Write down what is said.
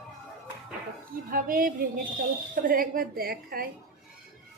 কিভাবে ভেঙেছে চলো তোমাদের একবার দেখাই।